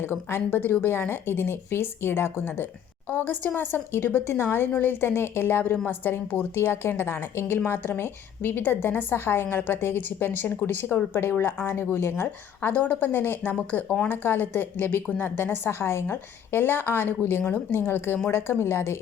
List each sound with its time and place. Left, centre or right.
0.0 s a woman's voice: left